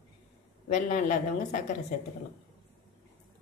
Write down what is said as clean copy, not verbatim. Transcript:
வெல்லம் இல்லாதவங்க சர்க்கரை சேர்த்துக்கலாம்.